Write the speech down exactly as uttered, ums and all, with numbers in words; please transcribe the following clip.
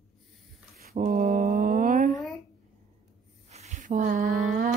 Four, five.